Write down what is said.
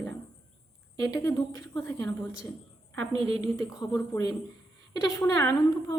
এটাকে দুঃখের কথা কেন বলছেন? আপনি রেডিওতে খবর পড়েন, এটা শুনে আনন্দ পাওয়ার।